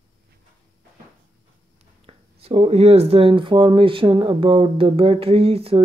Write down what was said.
So here's the information about the battery. So